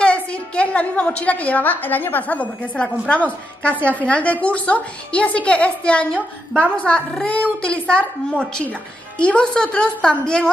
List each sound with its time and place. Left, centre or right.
0.0 s a woman's voice: centre
9.2 s a woman's voice: centre